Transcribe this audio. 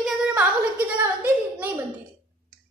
के अंदर इमामुल हक की जगह बनती थी? नहीं बनती थी।